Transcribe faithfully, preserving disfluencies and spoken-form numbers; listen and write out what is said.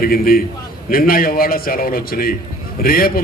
జరిగింది. నిన్న ఇవాళ సెలవులు వచ్చినాయి. రేపు.